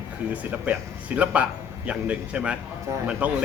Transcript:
คือศิลปะอย่างหนึ่งใช่ไหม ใช่ มันต้อง